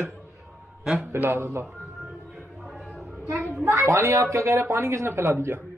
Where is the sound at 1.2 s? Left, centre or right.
Right.